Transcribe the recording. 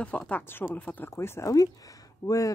فقطعت شغل فترة كويسة قوي.